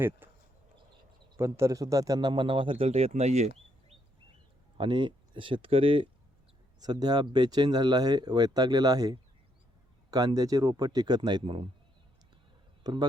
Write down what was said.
आहेत, पण तरीसुद्धा त्यांना म्हणावा रिझल्ट येत नाही आहे आणि शेतकरी सध्या बेचैन झालेला आहे, वैतागलेला आहे, कांद्याचे रोपं टिकत नाहीत म्हणून. पण.